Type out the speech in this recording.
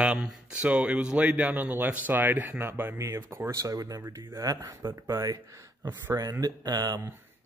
So it was laid down on the left side, not by me, of course, I would never do that, but by a friend.